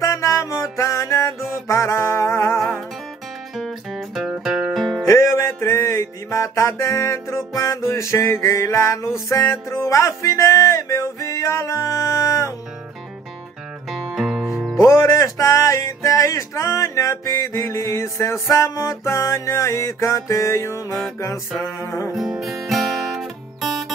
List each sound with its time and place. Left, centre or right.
0.0 s music: left
3.9 s music: centre
4.4 s music: centre
5.0 s music: left
14.1 s music: centre
14.8 s music: left
22.1 s guitar: centre